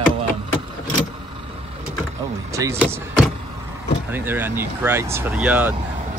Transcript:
Holy Jesus. I think they're our new grates for the yard, for the